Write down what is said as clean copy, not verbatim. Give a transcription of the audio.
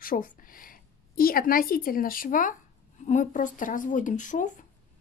Шов. И относительно шва мы просто разводим шов.